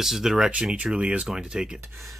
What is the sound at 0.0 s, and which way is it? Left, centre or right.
Speech, centre.